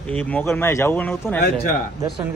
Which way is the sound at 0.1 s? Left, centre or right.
Centre.